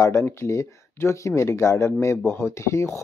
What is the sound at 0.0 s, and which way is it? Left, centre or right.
Speech, left.